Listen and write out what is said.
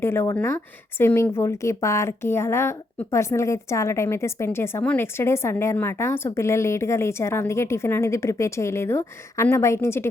ఉన్న స్విమ్మింగ్ పూల్కి, పార్క్కి అలా పర్సనల్గా అయితే చాలా టైం అయితే స్పెండ్ చేసాము. Next day Sunday అనమాట. సో పిల్లలు లేట్గా లేచారు, అందుకే టిఫిన్ అనేది ప్రిపేర్ చేయలేదు. అన్న బయట నుంచి.